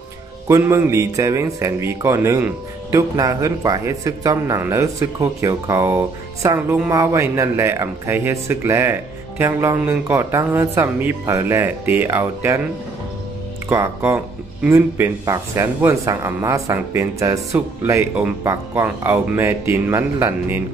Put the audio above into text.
ၵူၼ်းမိူင်းလီ ၸႄႈဝဵင်းသႅၼ်ဝီၵေႃႉၼိုင်ႈ တူၵ်းၼႃႈႁိူၼ်းၵႂႃႇႁဵတ်းသိုၵ်း ၸွမ်းၼင်ႇၼႂ်းသိုၵ်းၶူဝ်းၶဵဝ်ၶဝ် သင်ႇလူင်းမႃးဝႆႉၼၼ်ႉလႄႈ ဢမ်ႇၶႂ်ႈႁဵတ်းသိုၵ်းလႄႈ ထႅင်ႈလွင်ႈၼိုင်ႈၵေႃႈ တၢင်းႁိူၼ်းသမ်ႉမီးၽႂ်လႄႈ တေဢဝ်တႅၼ်းၵႂႃႇၵေႃႈ ငိုၼ်းပဵၼ်ပၢၵ်ႇသႅၼ် ဝူၼ်ႉသင်ဢမ်ႇမႃးသင် ပဵၼ်ၸႂ်သုၵ်ႉ လႆႈဢူမ်ပၢၵ်ႇၵႂၢင်ႈ ဢဝ်မႄႈတိၼ်မၼ်းလၼ်ႇၼဵၼ်။